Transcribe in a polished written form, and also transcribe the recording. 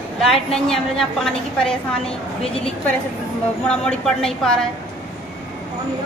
Light नहीं है हमारे यहाँ, पानी की परेशानी, बिजली की परेशानी, मोड़ा मोड़ी पड़ नहीं पा रहा है।